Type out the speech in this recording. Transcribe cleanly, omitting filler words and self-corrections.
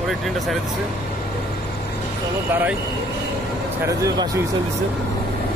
পরে ট্রেনটা ছেড়ে দিছে। চলো দাঁড়াই, ছেড়ে দিয়ে বাসি হুইসেল দিছে।